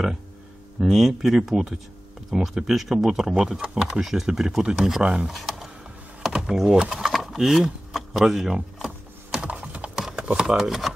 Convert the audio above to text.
Не перепутать, потому что печка будет работать в том случае, если перепутать неправильно. Вот. И разъем поставили.